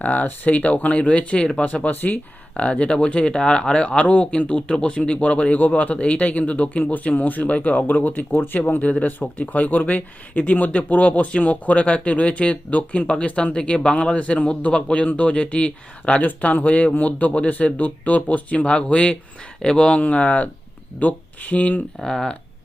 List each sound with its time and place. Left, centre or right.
0.0 s speech: left
22.0 s speech: centre